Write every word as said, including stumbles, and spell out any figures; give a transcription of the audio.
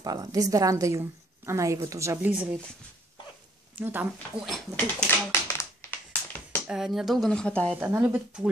Упала. Дезодорант даю. Она его тоже облизывает. Ну там, ой, бутылку упала. Э, ненадолго, но хватает. Она любит пуль.